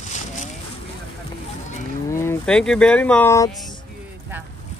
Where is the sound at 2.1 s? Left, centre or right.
Centre.